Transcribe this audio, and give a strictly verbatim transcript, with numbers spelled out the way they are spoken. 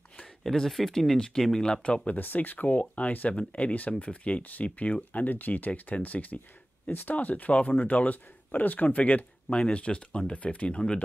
It is a fifteen inch gaming laptop with a six core i seven eighty-seven fifty H C P U and a G T X ten sixty. It starts at twelve hundred dollars, but as configured, mine is just under fifteen hundred dollars.